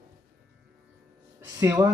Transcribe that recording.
सेवा.